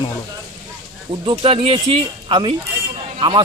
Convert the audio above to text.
হলো? উদ্যোগটা নিয়েছি আমি আমার।